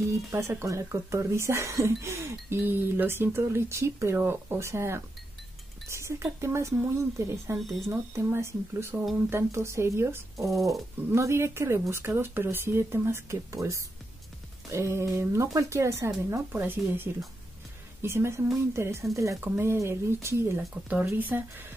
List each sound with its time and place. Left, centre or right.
0.3 s speech: right
7.5 s speech: centre
7.9 s speech: right
10.5 s speech: centre
11.1 s speech: right
20.9 s speech: right